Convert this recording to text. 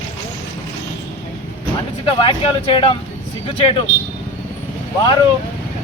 అనుచిత వ్యాఖ్యలు చేయడం సిగ్గుచేటు. వారు.